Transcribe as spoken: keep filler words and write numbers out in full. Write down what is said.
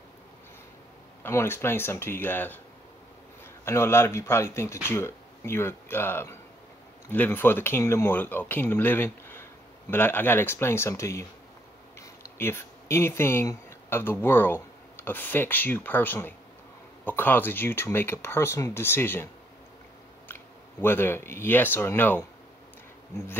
I want to explain something to you guys. I know a lot of you probably think that you're, you're uh, living for the kingdom or, or kingdom living, but I, I gotta explain something to you. If anything of the world affects you personally or causes you to make a personal decision, whether yes or no,